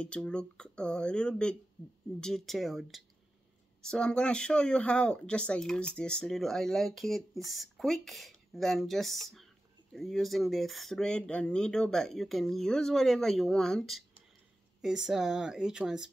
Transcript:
To look a little bit detailed. So I'm gonna show you how just I use this little. I like it. It's quick than just using the thread and needle, but you can use whatever you want. It's each one's.